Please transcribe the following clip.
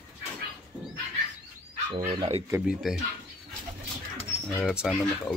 So, Naic Cavite. At sana makauwi.